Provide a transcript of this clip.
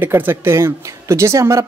कर सकते हैं। तो जैसे हमारा।